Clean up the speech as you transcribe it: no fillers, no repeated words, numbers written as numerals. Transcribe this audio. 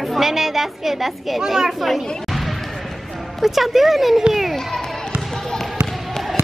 No, that's good, that's good. Thank you. What y'all doing in here?